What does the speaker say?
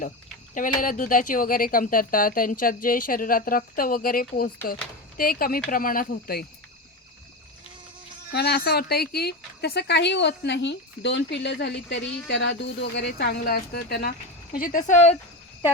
त्यावेळेला दुधाची वगैरे कमतरता, त्यांच्यात जे शरीरात रक्त वगैरे पोचतं ते कमी प्रमाणात होतं आहे. मला असं वाटतंय की तसं काही होत नाही. दोन पिल्लं झाली तरी त्यांना दूध वगैरे चांगलं असतं त्यांना, म्हणजे तसं.